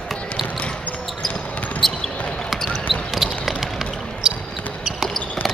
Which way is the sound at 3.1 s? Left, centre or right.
Centre.